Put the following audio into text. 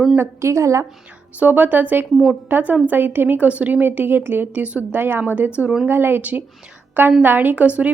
नक्की घाला. सोबतच एक मोठा चमचा इथे मी कसुरी मेथी घेतली आहे, तीसुद्धा यामध्ये चुरून घालायची. कांदा आणि कसुरी.